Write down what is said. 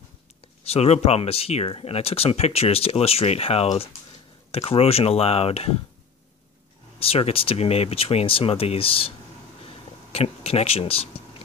So the real problem is here, and I took some pictures to illustrate how the corrosion allowed circuits to be made between some of these connections.